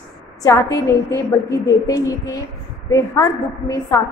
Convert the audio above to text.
चाहते नहीं थे बल्कि देते ही थे। वे हर दुख में साथ।